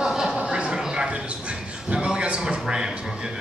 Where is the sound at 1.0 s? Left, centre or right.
Right.